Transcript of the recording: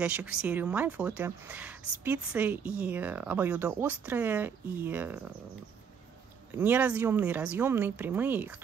В серию Mindful. Это спицы и обоюдоострые, и неразъемные, разъемные, прямые. Их.